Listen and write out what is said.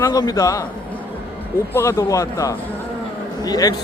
겁니다. 오빠가 돌아왔다. 이